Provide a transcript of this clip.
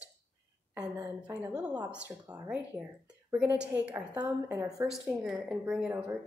And then find a little lobster claw right here. We're going to take our thumb and our first finger and bring it over.